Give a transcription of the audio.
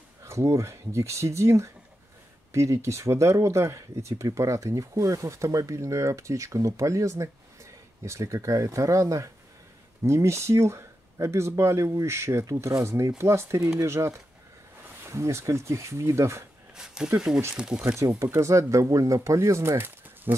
Хлоргексидин, перекись водорода. Эти препараты не входят в автомобильную аптечку, но полезны, если какая-то рана. Нимесил обезболивающее. Тут разные пластыри лежат нескольких видов. Вот эту вот штуку хотел показать, довольно полезная.